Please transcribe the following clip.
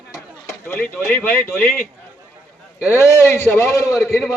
ઢોલી ઢોલી ભાઈ ઢોલી. એ સભાવર વરખીન.